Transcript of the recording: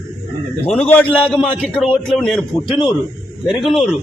మునుగోడులాగా మాకు ఇక్కడ ఓట్లు. నేను పుట్టినూరు, పెరుగునూరు.